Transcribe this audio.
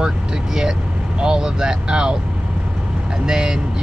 Work to get all of that out, and then